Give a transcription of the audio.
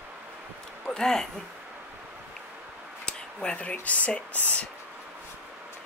But then, whether it sits.